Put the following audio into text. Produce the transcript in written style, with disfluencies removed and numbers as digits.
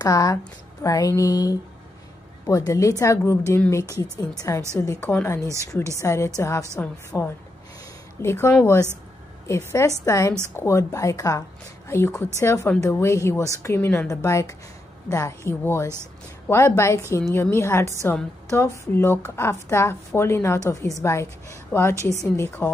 Bryony, but the later group didn't make it in time, so Laycon and his crew decided to have some fun. Laycon was a first-time squad biker, and you could tell from the way he was screaming on the bike that he was. While biking, Yomi had some tough luck after falling out of his bike while chasing Laycon.